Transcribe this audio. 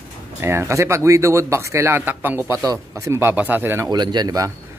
Ayan. Kasi pag Widowwood box, kailangan takpan ko pa to. Kasi mababasa sila ng ulan dyan, di ba?